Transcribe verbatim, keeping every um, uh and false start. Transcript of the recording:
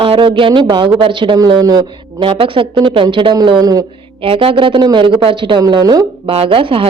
ఆరోగ్యాన్ని బాగుపరచడంలోను, జ్ఞాపక శక్తిని పెంచడంలోను, ఏకాగ్రతను మెరుగుపరచడంలోనూ బాగా సహాయ.